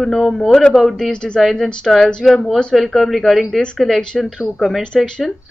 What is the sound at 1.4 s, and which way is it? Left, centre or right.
Speech, centre.